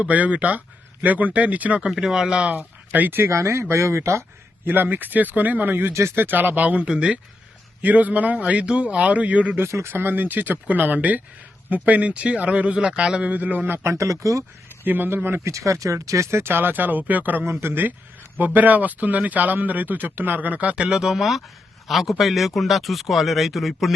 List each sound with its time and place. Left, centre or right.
0.0 s speech: right
2.0 s speech: centre
2.5 s speech: right
3.2 s speech: right
4.6 s speech: right
5.9 s speech: right
6.1 s speech: right; by 7.2 s centre
7.8 s speech: right
9.6 s speech: right
9.9 s speech: right
13.8 s speech: right
14.8 s speech: right
15.4 s speech: right
17.4 s speech: right; by 23.9 s centre